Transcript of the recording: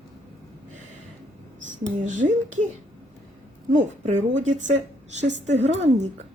Сніжинки. Ну, в природі це шестигранник.